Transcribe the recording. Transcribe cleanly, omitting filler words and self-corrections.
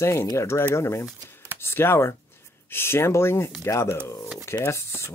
You gotta drag under, man. Scour. Shambling Gobbo. Casts.